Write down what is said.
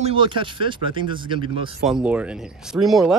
Only will it catch fish, but I think this is gonna be the most fun lure in here. Three more left.